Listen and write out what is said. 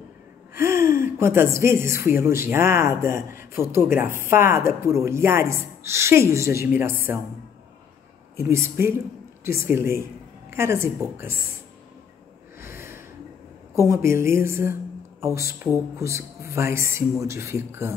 Quantas vezes fui elogiada, fotografada por olhares cheios de admiração. E no espelho desfilei caras e bocas. Com a beleza, aos poucos vai se modificando.